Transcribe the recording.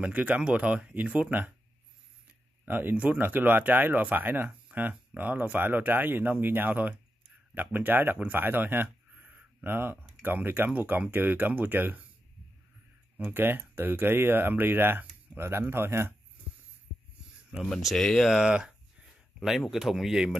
Mình cứ cắm vô thôi, input nè. Đó, input là cái loa trái loa phải nè ha. Đó, loa phải loa trái gì nó không như nhau thôi, đặt bên trái đặt bên phải thôi ha. Đó, cộng thì cắm vô cộng, trừ cắm vô trừ. Ok, từ cái âm ly ra là đánh thôi ha. Rồi mình sẽ lấy một cái thùng cái gì mình.